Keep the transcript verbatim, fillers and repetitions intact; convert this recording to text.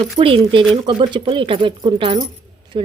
ఎప్పుడు ఇంతే, నేను కొబ్బరి చిప్పలు ఇట్లా పెట్టుకుంటాను.